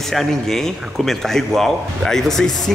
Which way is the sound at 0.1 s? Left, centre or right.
Centre.